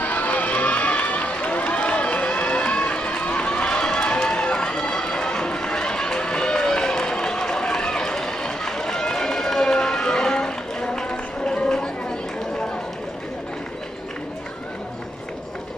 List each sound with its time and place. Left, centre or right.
0.0 s run: left